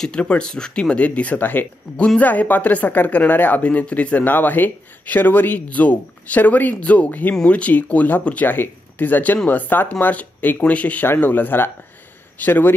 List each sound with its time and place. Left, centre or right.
0.0 s a woman's voice: centre